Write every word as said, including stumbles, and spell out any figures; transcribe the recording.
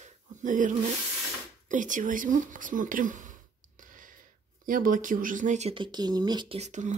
Вот, наверное, эти возьму, посмотрим. Яблоки уже, знаете, такие они мягкие становятся.